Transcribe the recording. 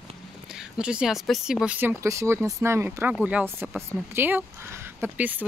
Друзья, спасибо всем, кто сегодня с нами прогулялся, посмотрел. Подписывайтесь.